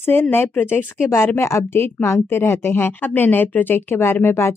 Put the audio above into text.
से नए प्रोजेक्ट्स के बारे में अपडेट मांगते रहते हैं। अपने नए प्रोजेक्ट के बारे में बात।